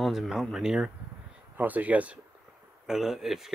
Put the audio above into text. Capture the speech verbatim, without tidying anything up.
In Mount Rainier. Also, if you guys, I don't know if you